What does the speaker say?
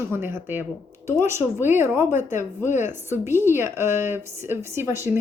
Негативу. То, що ви робите в собі, всі ваші